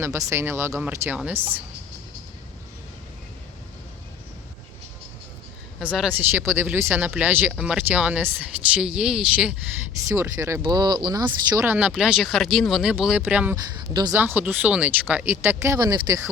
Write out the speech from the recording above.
На басейни Лаго Мартіанес. Зараз ще подивлюся на пляжі Мартіанес, чи є ще серфери, бо у нас вчора на пляжі Хардін вони були прям до заходу сонечка. І таке вони в тих